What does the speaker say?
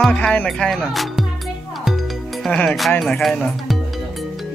खाएन खाएन खाएन खाएन।